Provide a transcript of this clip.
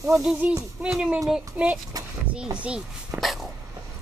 You want to do ZZ? Me, me, me, me. Z, Z.